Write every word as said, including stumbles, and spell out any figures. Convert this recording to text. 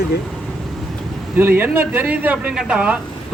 இதுல என்ன தெரியுது அப்படின்னு கேட்டா.